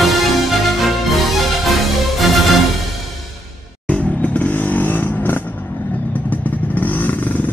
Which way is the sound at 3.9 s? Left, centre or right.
Left.